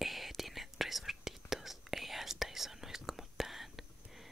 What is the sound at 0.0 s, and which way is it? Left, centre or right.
Whispering, centre.